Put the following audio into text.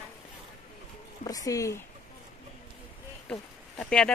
Bersih. Tuh, tapi ada.